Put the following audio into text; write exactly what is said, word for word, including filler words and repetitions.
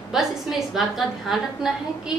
बस इसमें इस बात का ध्यान रखना है कि।